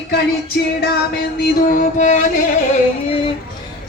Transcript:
കഴിച്ചിടാമെന്നിതുപോലെ.